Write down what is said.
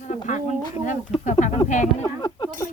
ผักมันเผื่อผักมันแพงนะ